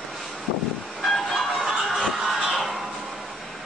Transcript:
(no speech)